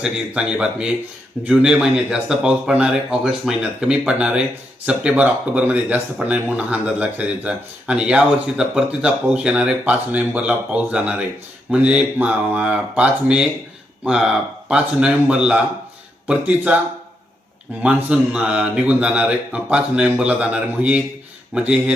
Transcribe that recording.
चांगली बातमी आहे. जुलै महिन्यात जास्त पाऊस पडणार आहे, ऑगस्ट महिन्यात कमी पडणार आहे, सप्टेंबर ऑक्टोबरमध्ये जास्त पडणार आहे, म्हणून हा अंदाज लक्षात घ्यायचा. आणि या वर्षीचा परतीचा पाऊस येणार आहे, 5 नोव्हेंबरला पाऊस जाणार आहे. म्हणजे 5 नोव्हेंबरला परतीचा मान्सून निघून जाणार आहे, 5 नोव्हेंबरला जाणार आहे. मग ही म्हणजे हे.